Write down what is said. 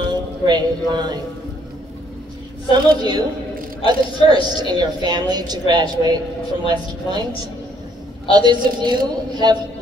Gray line. Some of you are the first in your family to graduate from West Point. Others of you have